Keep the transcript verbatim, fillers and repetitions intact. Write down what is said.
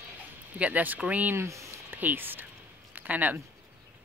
You get this green paste, kind of.